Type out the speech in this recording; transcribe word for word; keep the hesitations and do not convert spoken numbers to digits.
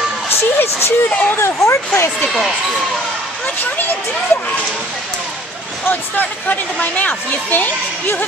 She has chewed all the hard plastic off. I'm like, how do you do that? Oh, it's starting to cut into my mouth. You think? You have